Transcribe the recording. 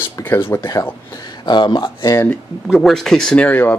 because what the hell. And the worst case scenario,